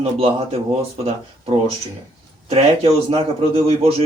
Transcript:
Благати в Господа прощення. Третя ознака правдивої Божої.